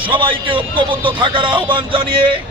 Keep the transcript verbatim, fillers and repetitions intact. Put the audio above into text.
সবাইকে ঐক্যবদ্ধ থাকার আহ্বান জানিয়ে।